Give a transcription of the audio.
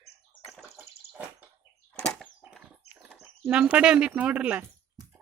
ನಮ್ಮ ಕಡೆ ಒಂದಿಟ್ಟು ನೋಡ್ರಲ್ಲ.